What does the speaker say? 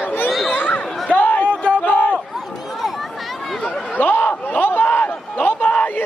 夠夠波！攞翻攞翻！